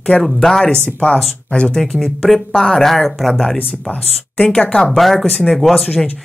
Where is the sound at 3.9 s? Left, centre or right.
Left.